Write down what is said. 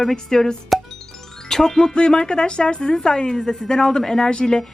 Görmek istiyoruz. Çok mutluyum arkadaşlar. Sizin sayenizde, sizden aldığım enerjiyle.